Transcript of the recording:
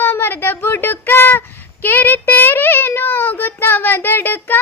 ಮರದ ಬುಡುಕ, ಕೆರೆ ತೆರೆ ನೂಗುತ್ತವ ದಡುಕ.